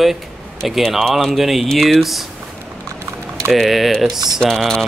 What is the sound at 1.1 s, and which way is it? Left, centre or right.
Speech, centre.